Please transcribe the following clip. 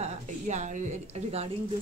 Yeah, regarding this.